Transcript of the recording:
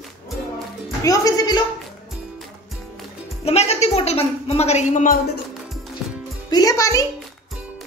पियो, फिर से पी लो। तो मैं करती बोतल बंद, मम्मा करेगी, मम्मा दे दो। पी लिया पानी।